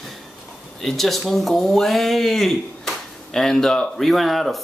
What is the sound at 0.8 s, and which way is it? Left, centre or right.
Speech, centre.